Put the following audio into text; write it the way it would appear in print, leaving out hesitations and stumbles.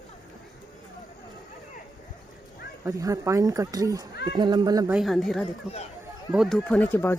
और यहाँ पाइन का ट्री इतना लंबा लंबा, यहाँ अंधेरा देखो, बहुत धूप होने के बावजूद।